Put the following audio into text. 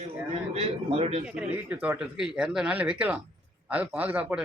மறுபடியும் வீட்டு தோட்டத்துக்கு எந்த நாளும் வைக்கலாம், அது பாதுகாப்போட.